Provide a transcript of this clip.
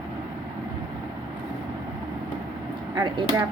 আর এটা।